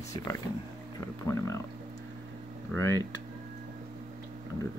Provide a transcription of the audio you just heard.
Let's see if I can try to point them out. Right under